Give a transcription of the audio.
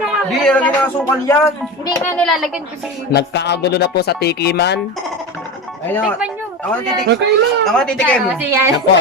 Di, lagyan ng asukal yan. Hindi nga nilalagyan kasi. Nagkakagulo na po sa tikiman. Ayun na. Tikman nyo. Ako na titikim. Ako na titikim. Kasi yan. Yan po.